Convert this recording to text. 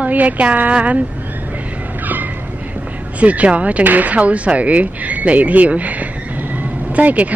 呢一間蝕咗，仲要抽水嚟添，真係極。